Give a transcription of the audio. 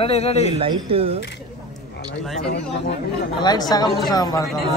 Ready ready. Light సగం సగం పడుతుంది.